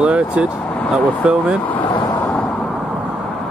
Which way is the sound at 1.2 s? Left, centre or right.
Right.